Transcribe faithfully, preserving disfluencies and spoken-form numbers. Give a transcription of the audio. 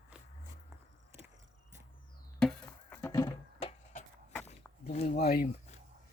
Доливаємо.